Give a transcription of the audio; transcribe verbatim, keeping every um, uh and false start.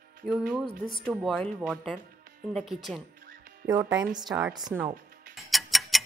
You use this to boil water in the kitchen. Your time starts now.